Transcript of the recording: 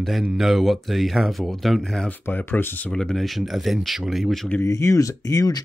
Then know what they have or don't have by a process of elimination eventually, which will give you a huge, huge